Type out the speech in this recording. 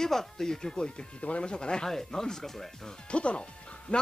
えばという曲を一曲聴いてもらいましょうかね。はい。何ですかそれ。トトの。